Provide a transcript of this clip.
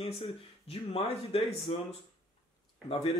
De mais de 10 anos na